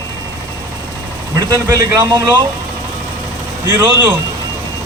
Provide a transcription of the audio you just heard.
మిడతనపల్లి గ్రామంలో ఈరోజు